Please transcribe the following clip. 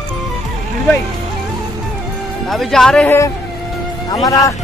भाई अभी जा रहे हैं हमारा।